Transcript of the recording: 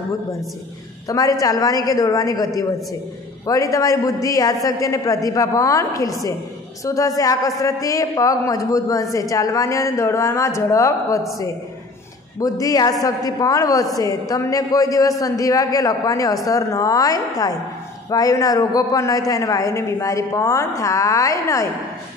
મજબૂત બનશે. તમારી ચાલવાની કે દોડવાની ગતિ વધશે. વળી તમારી બુદ્ધિ, યાદશક્તિ અને પ્રતિભા પણ ખીલશે. શું થશે આ કસરતથી? પગ મજબૂત બનશે, ચાલવાની અને દોડવામાં ઝડપ વધશે, બુદ્ધિ, યાદશક્તિ પણ વધશે. તમને કોઈ દિવસ સંધિવા કે લકવાની અસર નહીં થાય, વાયુના રોગો પણ નહીં થાય અને વાયુની બીમારી પણ થાય નહીં.